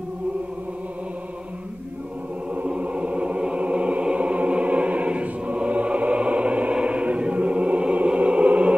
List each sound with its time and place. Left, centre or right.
2.5 s music: right